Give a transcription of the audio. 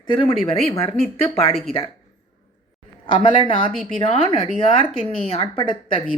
திருமுடிவரை வர்ணித்து பாடுகிறார். அமலனாதிபிரான் அடியார்க்கென்னி ஆட்படுத்த.